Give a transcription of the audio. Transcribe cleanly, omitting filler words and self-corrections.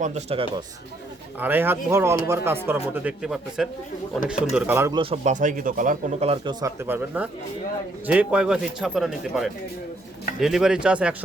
50 টাকা গজ। 2.5 হাত ভর অল ওভার কাজ করার মধ্যে দেখতে পাচ্ছেন, অনেক সুন্দর কালারগুলো সব বাছাইকৃত কালার, কোনো কালার কেউ ছাড়তে পারবেন না। যে কয় গজ ইচ্ছা আপনারা নিতে পারেন। Delivery charge 100।